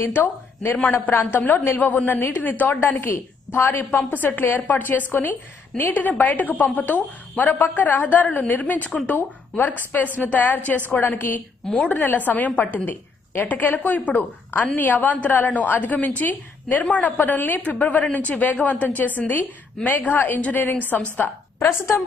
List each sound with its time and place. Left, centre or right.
0.1 s a woman's voice: left
21.5 s a woman's voice: left